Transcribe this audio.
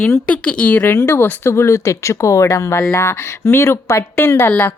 ఇంటికి ఈ రెండు వస్తువులు తెచ్చుకోవడం వల్ల మీరు పట్టిందల్లా.